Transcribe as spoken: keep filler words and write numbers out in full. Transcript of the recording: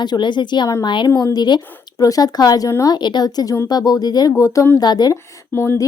চলে এসেছি আমার মায়ের মন্দিরে প্রসাদ খাওয়ার জন্য। এটা হচ্ছে ঝুম্পা বৌদিদের গৌতম দাদের মন্দির।